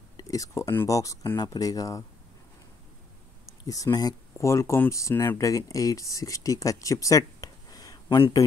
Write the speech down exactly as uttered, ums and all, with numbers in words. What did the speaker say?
इसको अनबॉक्स करना पड़ेगा। इसमें है Qualcomm Snapdragon eight sixty का चिपसेट, वन।